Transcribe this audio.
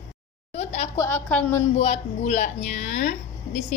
Lanjut, aku akan membuat gulanya. Di sini.